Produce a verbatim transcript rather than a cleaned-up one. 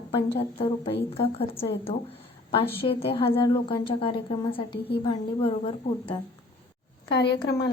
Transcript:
पंच्याहत्तर रुपये इतका खर्च येतो. पाचशे ते हजार लोकांच्या कार्यक्रमासाठी ही भांडी बरोबर पुरतात. कार्यक्रमाला.